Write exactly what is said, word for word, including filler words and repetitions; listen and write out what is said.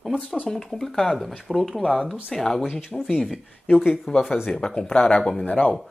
É uma situação muito complicada, mas por outro lado, sem água a gente não vive. E o que que vai fazer? Vai comprar água mineral?